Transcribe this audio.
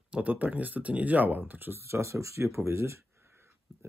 No to tak niestety nie działa. To trzeba sobie uczciwie powiedzieć.